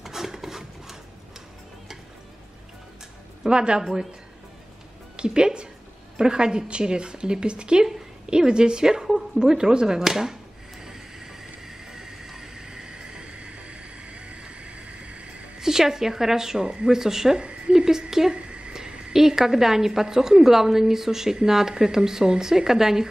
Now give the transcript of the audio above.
Вода будет кипеть, проходить через лепестки, и вот здесь сверху будет розовая вода. Сейчас я хорошо высушу лепестки, и когда они подсохнут, главное не сушить на открытом солнце, и когда они